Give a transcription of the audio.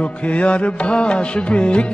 চোখে আর ভাসবে।